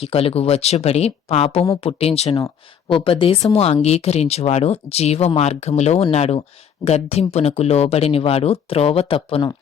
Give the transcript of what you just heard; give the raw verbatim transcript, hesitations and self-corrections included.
కలుగు వచ్చుబడి పాపము పుట్టించును. ఉపదేశము అంగీకరించువాడు జీవ మార్గములో ఉన్నాడు. గద్దింపునకు లోబడినివాడు త్రోవ తప్పును.